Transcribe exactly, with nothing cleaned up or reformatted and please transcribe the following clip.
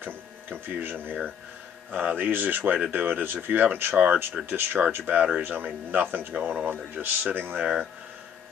confusion here. Uh, the easiest way to do it is if you haven't charged or discharged your batteries, I mean nothing's going on, they're just sitting there.